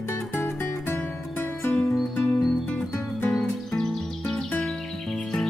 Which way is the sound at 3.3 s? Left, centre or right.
Centre.